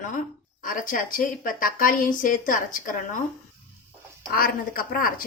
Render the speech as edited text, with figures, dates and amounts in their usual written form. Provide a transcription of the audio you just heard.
அரைச்சாச்சு. இப்போ தக்காளியையும் சேர்த்து அரைச்சிக்கிறணும். ஆறுனதுக்கப்புறம் அரைச்சி.